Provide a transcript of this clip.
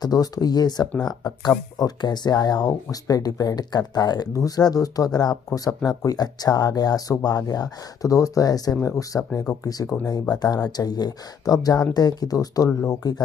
तो दोस्तों ये सपना कब और कैसे आया हो उस पर डिपेंड करता है। दूसरा दोस्तों, अगर आपको सपना कोई अच्छा आ गया, शुभ आ गया, तो दोस्तों ऐसे में उस सपने को किसी को नहीं बताना चाहिए। तो अब जानते हैं कि दोस्तों लौकी का